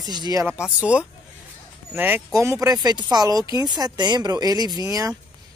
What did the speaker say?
Esses dias ela passou, né? Como o prefeito falou que em setembro ele vinha.